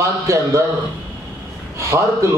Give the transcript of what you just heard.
के अंदर हर।